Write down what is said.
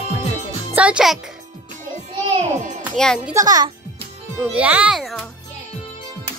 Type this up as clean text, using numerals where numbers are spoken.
Sound check. Ayan, dito ka. Yan, oh.